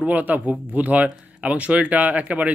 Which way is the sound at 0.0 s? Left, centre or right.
Right.